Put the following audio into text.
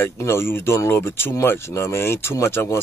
You know, you was doing a little bit too much, you know what I mean? Ain't too much I'm going to